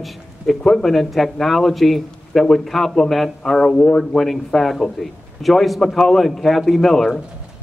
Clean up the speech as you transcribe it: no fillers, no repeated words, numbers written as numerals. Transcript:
Equipment and technology that would complement our award-winning faculty. Joyce McCullough and Kathy Miller.